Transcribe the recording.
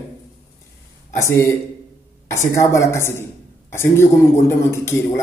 A si ke a bala kasi ti. A si n je komiŋ ko nte maŋ ke kee ti, wo le